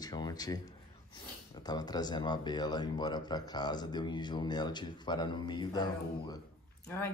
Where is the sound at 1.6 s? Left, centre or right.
Centre.